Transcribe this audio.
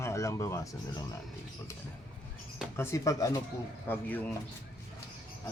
Nga lang, bawasan na lang natin pag ano. Kasi pag ano po, pag yung